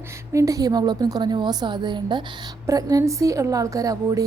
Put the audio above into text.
വീണ്ടും ഹീമോഗ്ലോബിൻ കുറഞ്ഞു പോകാൻ സാധ്യതയുണ്ട്. പ്രഗ്നൻസി ഉള്ള ആൾക്കാർ അവോയ്ഡ്.